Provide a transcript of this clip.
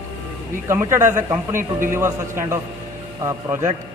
We committed as a company to deliver such kind of project.